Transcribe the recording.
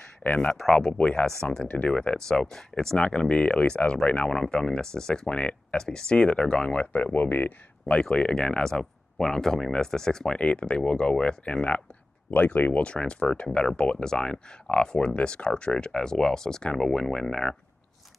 and that probably has something to do with it. So it's not going to be, at least as of right now when I'm filming this, the 6.8 SPC that they're going with, but it will be likely, again, as of when I'm filming this, the 6.8 that they will go with, and that likely will transfer to better bullet design for this cartridge as well. So it's kind of a win-win there.